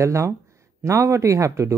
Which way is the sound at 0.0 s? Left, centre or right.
Right.